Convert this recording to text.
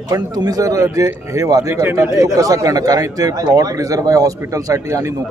पण तुम्ही सर जे हे वादे करतात तो कसा करणार? कारण इथे प्लॉट रिझर्व आहे हॉस्पिटलसाठी आणि.